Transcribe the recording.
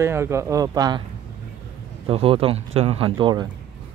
边有个28的活动，真的很多人。